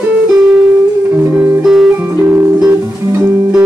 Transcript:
(no speech)